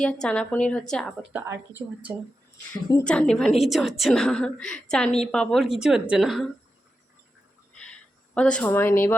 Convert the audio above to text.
আর চানা পনির হচ্ছে আপাতত, আর কিছু হচ্ছে না। চাটনি ফাটনি কিছু হচ্ছে না, চাটনি পাঁপড় কিছু হচ্ছে না, অত সময় নেই।